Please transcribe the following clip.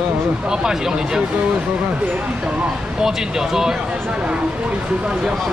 我拜是拢伫遮。谢谢各位收看。我进就说。